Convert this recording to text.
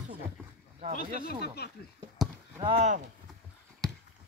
Uno. Bravo, jeszcze uno. Brawo.